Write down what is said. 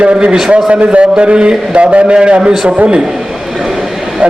त्यावरती विश्वासाने जबाबदारी दादाने आणि आम्ही सोपवली.